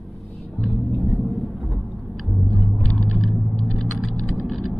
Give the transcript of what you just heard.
(no speech)